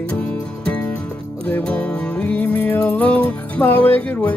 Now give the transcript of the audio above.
They won't leave me alone, my wicked ways.